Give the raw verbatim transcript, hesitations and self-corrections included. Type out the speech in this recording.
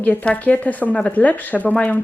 Takie, te są nawet lepsze, bo mają